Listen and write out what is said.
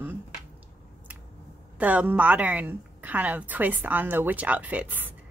The modern kind of twist on the witch outfits.